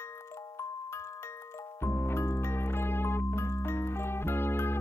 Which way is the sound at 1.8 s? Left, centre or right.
Left.